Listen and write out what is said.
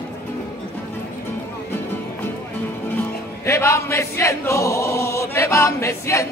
Te vas meciendo, te vas meciendo.